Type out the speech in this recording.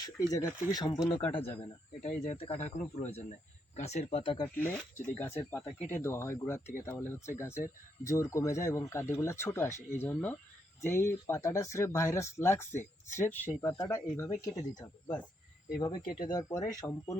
এই জায়গার থেকে সম্পূর্ণ কাটা যাবে না, এটা এই জায়গাতে কাটার কোনো প্রয়োজন নেই। গাছের পাতা কাটলে, যদি গাছের পাতা কেটে দেওয়া হয় গোড়ার থেকে, তাহলে হচ্ছে গাছের জোর কমে যায় এবং কাঁদিগুলো ছোট আসে। এই জন্য যেই পাতাটা স্রেফ ভাইরাস লাগছে, স্রেফ সেই পাতাটা এইভাবে কেটে দিতে হবে, বাস। এইভাবে কেটে দেওয়ার পরে সম্পূর্ণ।